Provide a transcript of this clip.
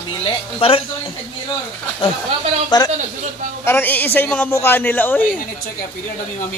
Parang iisa yung mga mukha nila, oy. Check, pwede na kami.